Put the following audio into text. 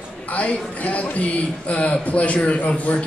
I had the pleasure of working.